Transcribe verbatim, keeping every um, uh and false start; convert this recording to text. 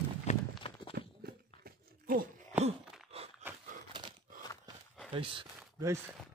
Guys guys.